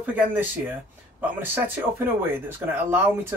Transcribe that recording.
Again this year, but I'm going to set it up in a way that's going to allow me to